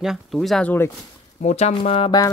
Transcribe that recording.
Nhá, túi da du lịch 130.